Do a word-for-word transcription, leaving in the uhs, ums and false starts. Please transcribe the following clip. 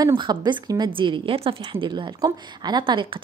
المخبز كيما الدزيريات. صافي حندير لها لكم على طريقه.